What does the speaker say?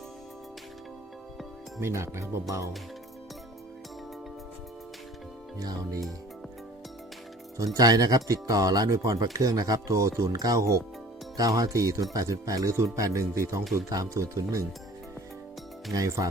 ไม่หนักนะครับเบาๆยาวดี สนใจนะครับติดต่อร้านอวยพรพระเครื่องนะครับ โทร 096 954 0808 หรือ 0814203001 ไงฝาก